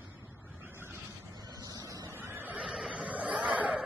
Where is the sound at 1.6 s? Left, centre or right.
Right.